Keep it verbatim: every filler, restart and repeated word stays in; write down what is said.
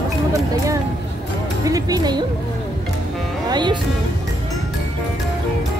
Mas maganda yan. Pilipina yun. Ayos, no?